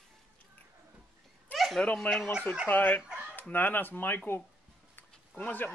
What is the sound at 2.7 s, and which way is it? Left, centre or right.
Speech, left.